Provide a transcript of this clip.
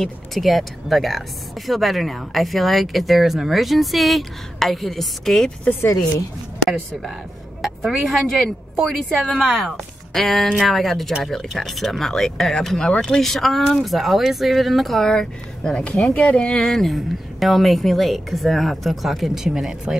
To get the gas. I feel better now. I feel like if there is an emergency, I could escape the city. I just survive. 347 miles. And now I got to drive really fast so I'm not late. I gotta put my work leash on because I always leave it in the car. Then I can't get in and it'll make me late because then I have to clock in 2 minutes later.